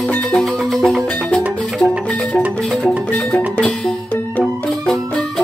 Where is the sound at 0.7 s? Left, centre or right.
Centre.